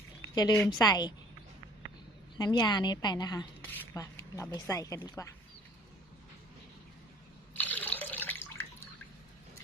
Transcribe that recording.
อย่าลืมใส่ น้ำยานี้ไปนะคะ ว่าเราไปใส่กันดีกว่า